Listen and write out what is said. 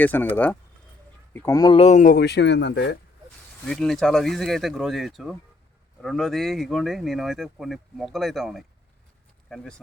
వేసాను కదా ఈ కొమ్మల్లో. ఇంకొక విషయం ఏంటంటే వీటిని చాలా ఈజీగా అయితే గ్రో చేయొచ్చు. రెండోది ఇగోండి, నేను అయితే కొన్ని మొక్కలు అయితే ఉన్నాయి కనిపిస్తున్నాయి.